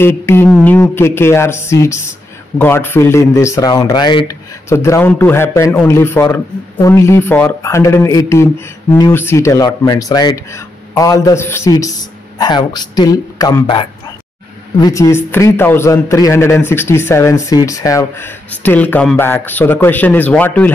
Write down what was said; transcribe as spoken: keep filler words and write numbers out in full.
eighteen new K K R seats got filled in this round, right? So the round two happened only for only for one hundred eighteen new seat allotments, right? All the seats have still come back, which is three thousand three hundred sixty-seven seats have still come back. So the question is, what will